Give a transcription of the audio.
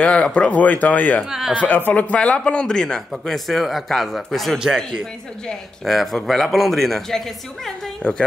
Aprovou então aí, ó. Ela falou que vai lá pra Londrina pra conhecer a casa, conhecer o Jack. Sim, conhecer o Jack. É, falou que vai lá pra Londrina. O Jack é ciumento, hein? Eu quero.